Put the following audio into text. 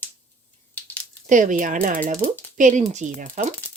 தேவையான அளவு பெருஞ்சீரகம்.